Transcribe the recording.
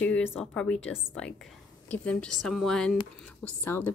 Shoes, I'll probably just like give them to someone or sell them.